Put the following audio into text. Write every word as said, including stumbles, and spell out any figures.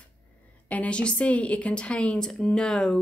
And as you see, it contains no